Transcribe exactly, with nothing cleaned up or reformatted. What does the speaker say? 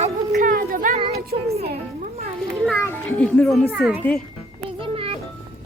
Avokado. Ben bunu çok sevdim ama İlknur onu sevdi. Bizim.